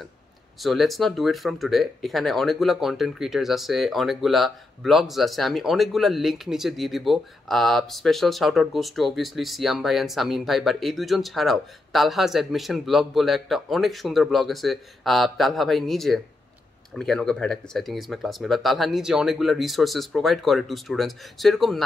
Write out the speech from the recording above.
So let's not do it from today. এখানে অনেকগুলো content creators আছে, অনেকগুলা ব্লগস আছে, আমি অনেকগুলা লিঙ্ক নিচে দিয়ে দিব। Special shout out goes to obviously সিয়াম ভাই অ্যান্ড সামিন ভাই, বাট এই দুজন ছাড়াও তালহাজ অ্যাডমিশন ব্লগ বলে একটা অনেক সুন্দর ব্লগ আছে। তালহা ভাই নিজে, আমি কেন ওকে ভাই ডাকতেছি, I think he's my classmate, বা তালহা নিজে অনেকগুলো রিসোর্সেস প্রোভাইড করে two students. So এরকম।